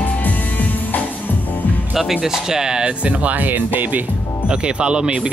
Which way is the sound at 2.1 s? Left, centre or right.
Centre.